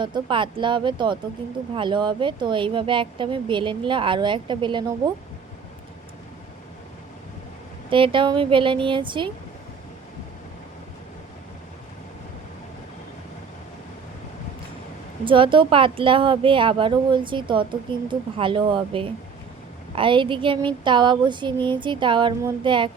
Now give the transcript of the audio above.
যত পাতলা হবে তত কিন্তু ভালো হবে। তো এইভাবে একটা আমি বেলে নিলে আরও একটা বেলে নেবো। তো এটাও আমি বেলে নিয়েছি। যত পাতলা হবে আবারও বলছি তত কিন্তু ভালো হবে। আর এইদিকে আমি তাওয়া বসিয়ে নিয়েছি, তাওয়ার মধ্যে এক